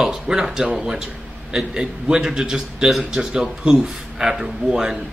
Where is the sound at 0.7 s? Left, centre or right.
Centre.